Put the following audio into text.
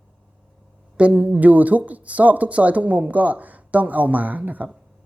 เป็นอยู่ทุกซอกทุกซอยทุกมุมก็ต้องเอามานะครับ